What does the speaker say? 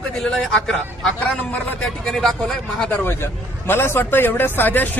दिलेला आहे 11. 11 नंबरला त्या ठिकाणी दाखवलाय महादरवाजा. मला असं वाटतं एवढ्या साध्या.